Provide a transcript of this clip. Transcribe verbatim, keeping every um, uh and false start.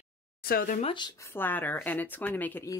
So they're much flatter, and it's going to make it easier.